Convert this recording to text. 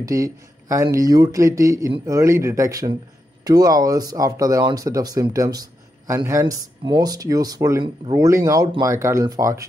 And utility in early detection 2 hours after the onset of symptoms, and hence most useful in ruling out myocardial infarction.